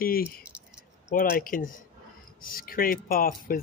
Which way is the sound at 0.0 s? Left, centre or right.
Left.